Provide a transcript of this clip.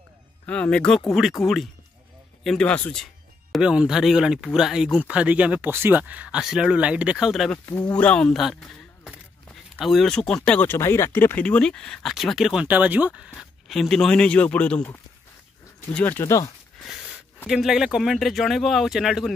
ହଁ, ମେଘ କୁହୁଡ଼ି କୁହୁଡ଼ି ଏମିତି ଭାସୁଛି। ଏବେ ଅନ୍ଧାର ହେଇଗଲାଣି ପୁରା। ଏଇ ଗୁମ୍ଫା ଦେଇକି ଆମେ ପଶିବା। ଆସିଲା ବେଳୁ ଲାଇଟ୍ ଦେଖାଉଥିଲା, ଏବେ ପୁରା ଅନ୍ଧାର। ଆଉ ଏଗୁଡ଼ା ସବୁ କଣ୍ଟା ଗଛ ଭାଇ, ରାତିରେ ଫେରିବନି, ଆଖି ପାଖିରେ କଣ୍ଟା ବାଜିବ। ଏମିତି ନଇଁ ନଇଁ ଯିବାକୁ ପଡ଼ିବ ତୁମକୁ, ବୁଝିପାରୁଛ ତ? କେମିତି ଲାଗିଲା କମେଣ୍ଟରେ ଜଣେଇବ ଆଉ ଚ୍ୟାନେଲଟିକୁ।